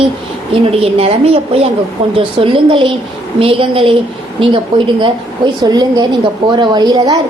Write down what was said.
என்னுடைய நிலைமையை போய் அங்கே கொஞ்சம் சொல்லுங்களேன் மேகங்களே. நீங்கள் போயிடுங்க, போய் சொல்லுங்க. நீங்கள் போகிற வழியில தான்.